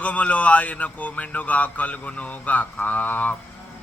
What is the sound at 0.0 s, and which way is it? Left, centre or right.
A man's voice, left.